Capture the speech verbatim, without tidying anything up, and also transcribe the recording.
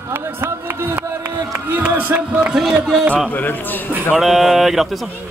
Alexander Dyrberg Iversen på tredje. Var det gratis, da?